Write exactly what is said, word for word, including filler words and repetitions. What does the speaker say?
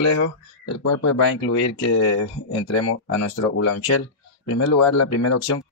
El cual pues va a incluir que entremos a nuestro Ulauncher. En primer lugar, la primera opción.